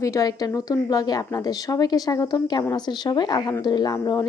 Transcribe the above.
Video একটা নতুন ব্লগে আপনাদের সবাইকে স্বাগতম। কেমন আছেন সবাই? আলহামদুলিল্লাহ আমরা অনেক।